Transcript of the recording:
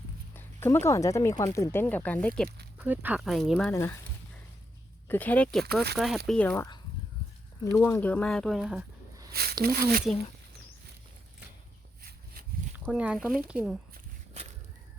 คือเมื่อก่อนจะมีความตื่นเต้นกับการได้เก็บพืชผักอะไรอย่างนี้มากเลยนะ คือแค่ได้เก็บก็ happy แล้วอะ ร่วงเยอะมากด้วยนะคะ กินไม่ทันจริง คนงานก็ไม่กิน